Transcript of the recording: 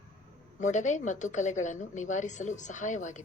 ಮೊಡವೆ ಮತ್ತು ಕಲೆಗಳನ್ನು ನಿವಾರಿಸಲು ಸಹಾಯವಾಗಿದೆ.